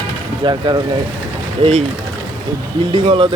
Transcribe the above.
যার কারণে এই বিল্ডিংওয়ালাদের।